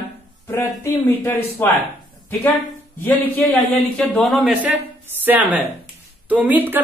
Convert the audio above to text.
प्रति metre square. ठीक है, ये लिखिए या ये लिखिए, दोनों में से सेम है। तो उम्मीद कर।